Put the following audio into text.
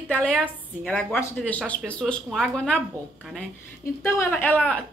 Ela é assim, ela gosta de deixar as pessoas com água na boca, né? Então ela